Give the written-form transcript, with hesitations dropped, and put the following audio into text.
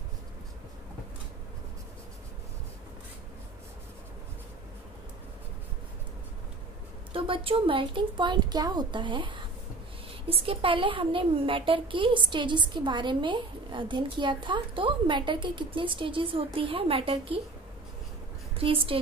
तो बच्चों, melting point क्या होता है? इसके पहले हमने मैटर की स्टेजेस के बारे में अध्ययन किया था। तो मैटर के कितनी स्टेजेस होती हैं? मैटर की 3 स्टेजेस।